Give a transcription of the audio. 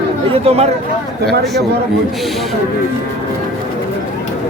এই যে তোমার 120।